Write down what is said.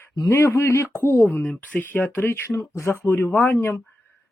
Невиліковним психіатричним захворюванням.